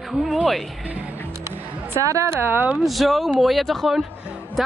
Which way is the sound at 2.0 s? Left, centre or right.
Right.